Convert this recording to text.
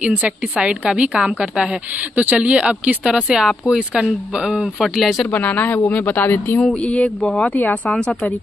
Insecticide का भी काम करता है। तो चलिए अब किस तरह से आपको इसका फर्टिलाइज़र बनाना है वो मैं बता देती हूँ। ये एक बहुत ही आसान सा तरीका।